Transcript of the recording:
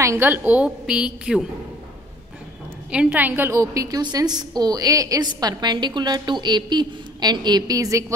Triangle OPQ. In triangle OPQ, since OA is perpendicular to AP and AP is equal